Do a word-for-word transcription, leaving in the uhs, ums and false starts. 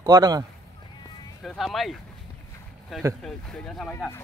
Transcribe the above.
គាត់ហ្នឹង ធ្វើថាម៉េចធ្វើធ្វើធ្វើយ៉ាងថាម៉េចណា?